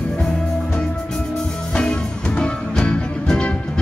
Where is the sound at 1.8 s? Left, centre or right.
Centre.